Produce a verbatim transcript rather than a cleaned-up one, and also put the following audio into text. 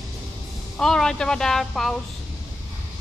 Alright, det var där, paus.